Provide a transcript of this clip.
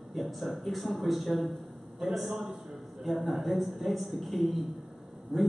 Yeah, so excellent question. That's the key. Read.